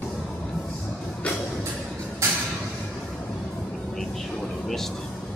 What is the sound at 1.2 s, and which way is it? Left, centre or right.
Music, centre.